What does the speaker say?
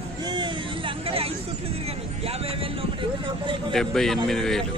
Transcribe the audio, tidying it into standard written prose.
78,000.